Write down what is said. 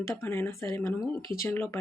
ఎంత పనైనా సరే మనము కిచెన్లో.